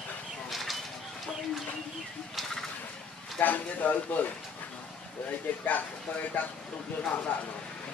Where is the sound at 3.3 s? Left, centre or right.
Left.